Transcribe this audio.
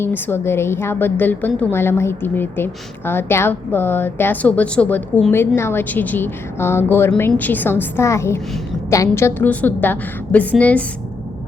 वगैरे ह्याबद्दल पण तुम्हाला माहिती मिळते. त्यासोबत सोबत उमेद नावाची जी गव्हर्मेंटची संस्था आहे, त्यांच्या थ्रूसुद्धा बिझनेस.